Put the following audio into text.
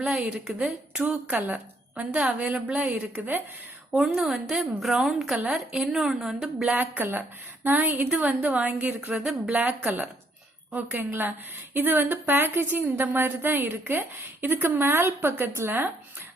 இருக்குது. 2 கலர் வந்து அவைலபிளாக இருக்குது. ஒன்று வந்து ப்ரௌன் கலர், இன்னொன்று வந்து பிளாக் கலர். நான் இது வந்து வாங்கியிருக்கிறது பிளாக் கலர். ஓகேங்களா? இது வந்து பேக்கேஜிங் இந்த மாதிரி தான் இருக்குது. இதுக்கு மேல் பக்கத்தில்